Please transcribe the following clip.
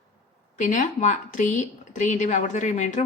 പിന്നെ 3 3 ഉണ്ട്, അവിടുത്തെ റിമൈൻഡർ.